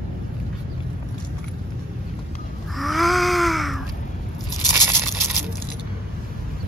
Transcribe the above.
Wow.